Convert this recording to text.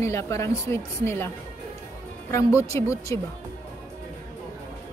Nila, parang sweets nila. Parang butchi-butchi ba?